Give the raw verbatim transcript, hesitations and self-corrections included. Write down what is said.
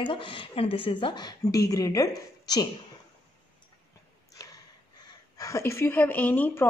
And this is the degraded chain. If you have any problem.